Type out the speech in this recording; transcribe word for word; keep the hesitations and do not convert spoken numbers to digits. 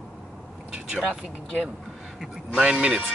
Ce jam? Traffic jam. nine minutes.